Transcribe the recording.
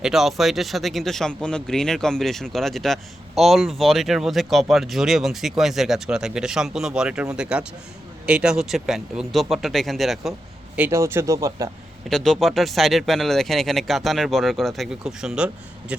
এটা অফ হোয়াইটের সাথে কিন্তু সম্পূর্ণ গ্রিনের কম্বিনেশন করা, যেটা অল বডিটার মধ্যে কপার জরি এবং সিকোয়েন্সের কাজ করা থাকবে। এটা সম্পূর্ণ বডিটার মধ্যে কাজ। এইটা হচ্ছে প্যান্ট এবং দোপাট্টাটা এখান দিয়ে রাখো। এইটা হচ্ছে দোপাট্টা। এটা দোপাট্টার সাইডের প্যানেলে দেখেন এখানে কাতানের বর্ডার করা থাকবে, খুব সুন্দর। যেটা।